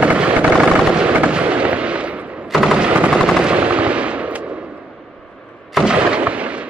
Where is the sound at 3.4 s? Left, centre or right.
Right.